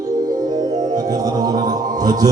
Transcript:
ആ കീർത്തനം.